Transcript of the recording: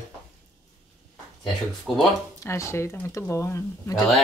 Você achou que ficou bom? Achei, tá muito bom. Muito Galera,